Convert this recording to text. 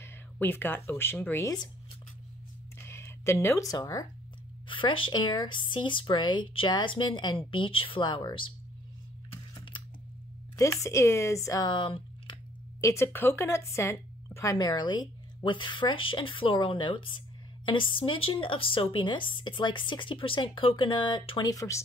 We've got Ocean Breeze. The notes are fresh air, sea spray, jasmine, and beach flowers. This is, it's a coconut scent primarily with fresh and floral notes and a smidgen of soapiness. It's like 60% coconut, 20%